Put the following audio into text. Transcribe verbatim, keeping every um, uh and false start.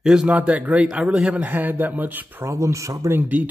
is not that great. I really haven't had that much problem sharpening D